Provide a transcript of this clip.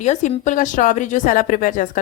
సింపుల్గా strawberry juice ఎలా prepare చేసుకోవాలి.